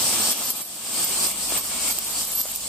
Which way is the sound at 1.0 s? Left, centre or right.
Centre.